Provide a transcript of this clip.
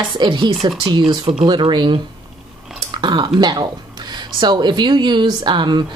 Adhesive to use for glittering metal. So if you use